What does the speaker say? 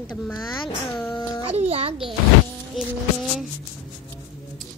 Teman, Aduh ya, guys. Ini.